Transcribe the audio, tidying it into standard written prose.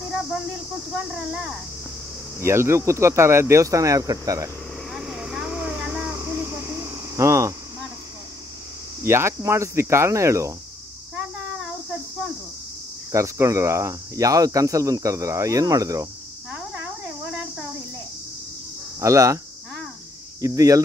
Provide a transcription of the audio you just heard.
ಬಂದು ಇಲ್ಲಿ ಕುತ್ಕೊಂಡ್ರಲ್ಲ. ಎಲ್ಲರೂ ಕೂತ್ಕೋತಾರೆ, ದೇವಸ್ಥಾನ ಯಾರು ಕಟ್ತಾರೆ? ಅದೇ ನಾವು ಎಲ್ಲ ಕೂಲಿ ಕೊಟ್ಟು ಹಾಂ, ಮಾಡಿಸ್ಕೊ. ಯಾಕೆ ಮಾಡಿಸ್ದಿ? ಕಾರಣ ಹೇಳು. ಕಾರಣ ಅವ್ರು ಕಟ್ಸ್ಕೊಂಡ್ರು. ಕರ್ಸ್ಕೊಂಡ್ರಾ? ಯಾವ ಕನ್ಸಲ್ಲಿ ಬಂದು ಕರೆದ್ರ? ಏನು ಮಾಡಿದ್ರು? ಅವ್ರು ಅವರೇ ಓಡಾಡ್ತಾವ್ರು ಇಲ್ಲೇ. ಅಲ್ಲ, ಇದು.